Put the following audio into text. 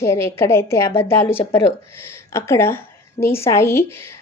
ఎక్కడైతే అబద్ధాలు చెప్పరో అక్కడ నీ సాయి.